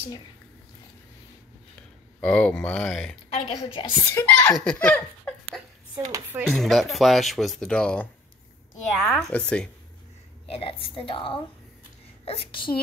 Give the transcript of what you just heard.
Oh my. I gotta get her dressed. So first, that flash was the doll. Yeah. Let's see. Yeah, that's the doll. That's cute.